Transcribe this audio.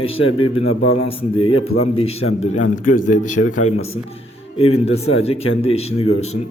Eşler birbirine bağlansın diye yapılan bir işlemdir. Yani gözleri dışarı kaymasın. Evinde sadece kendi eşini görsün.